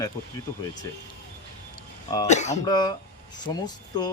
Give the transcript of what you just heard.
একত্রিত হয়েছে। আমরা সমস্ত